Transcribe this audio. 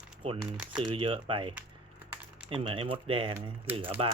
คนซื้อเยอะไป ไม่เหมือนไอ้มดแดงเหลือบาน